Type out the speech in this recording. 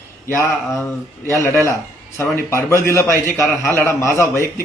या लढ्याला सर्वांनी पाठबळ दिलं पाहिजे, कारण हा लढा माझा वैयक्तिक.